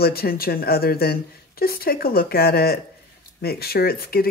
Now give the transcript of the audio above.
Attention other than just take a look at it, make sure it's getting